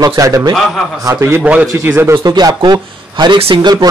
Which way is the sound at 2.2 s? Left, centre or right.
Right.